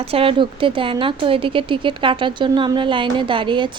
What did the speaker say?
তাছাড়া ঢুকতে দেয় না। তো এদিকে টিকিট কাটার জন্য আমরা লাইনে দাঁড়িয়েছি।